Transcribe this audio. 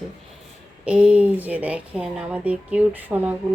এই যে দেখেন আমাদের কিউট সোনাগুলো।